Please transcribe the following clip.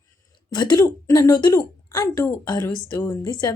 వదులు, నన్ను వదులు అంటూ అరుస్తూ ఉంది.